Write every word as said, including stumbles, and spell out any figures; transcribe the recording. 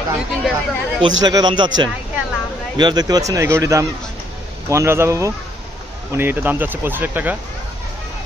পঁচিশ লাখ টাকা দাম চাচ্ছেন। ভিউয়ার্স দেখতে পাচ্ছেন এই গরুটির দাম ওয়ান রাজাবাবু, উনি এটা দাম চাচ্ছে পঁচিশ লাখ টাকা।